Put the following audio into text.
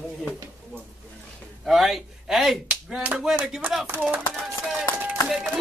All right. Hey, grand the winner. Give it up for him. You know what I'm saying? Check it out.